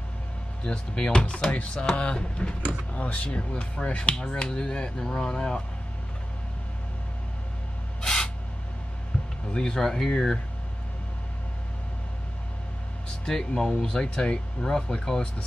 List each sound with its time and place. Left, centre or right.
0.7 s speech: left
8.0 s spray: centre
9.5 s speech: centre
13.2 s speech: centre
14.6 s speech: centre